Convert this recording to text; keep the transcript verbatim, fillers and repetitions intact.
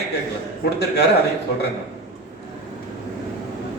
கேட்கல, கொடுத்திருக்காரு, அதையும் சொல்றேன் நான்.